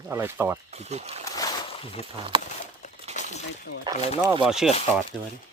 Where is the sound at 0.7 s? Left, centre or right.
Centre.